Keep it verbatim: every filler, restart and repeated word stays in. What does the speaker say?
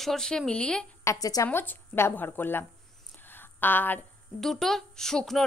সর্ষে মিলিয়ে এক চা চামচ ব্যবহার করলাম। আর দুটো শুকনো।